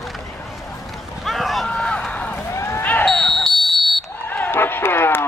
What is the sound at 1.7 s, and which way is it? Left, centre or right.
Run, centre.